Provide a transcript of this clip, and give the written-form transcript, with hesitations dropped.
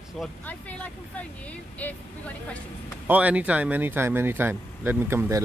I feel I can phone you if we got any questions. Oh, anytime, anytime, anytime. Let me come there.